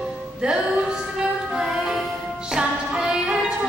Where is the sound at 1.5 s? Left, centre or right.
Centre.